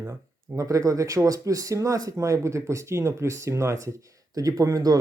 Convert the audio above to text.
Наприклад, якщо у вас плюс 17, має бути постійно плюс 17. Тоді помідор.